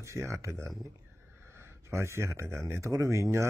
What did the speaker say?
හටගන්නේ. ස්පර්ශය හටගන්නේ. එතකොට විඥාන.